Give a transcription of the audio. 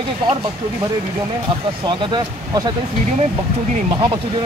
एक और बकचोदी भरे वीडियो में आपका स्वागत है। और शायद इस वीडियो में बकचोदी नहीं, महाबकचोदी।